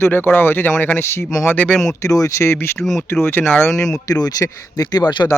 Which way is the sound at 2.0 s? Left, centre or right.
Left.